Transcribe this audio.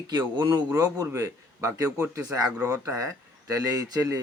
কেউ অনুগ্রহ পূর্বে বা কেউ করতে চায়, আগ্রহ থাকে, তাহলে এই ছেলে।